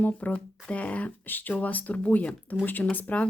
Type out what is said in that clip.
Про те, що вас турбує, тому що насправді.